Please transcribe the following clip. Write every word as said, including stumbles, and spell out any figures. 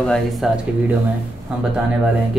Guys, आज के video में हम बताने वाले हैं कि।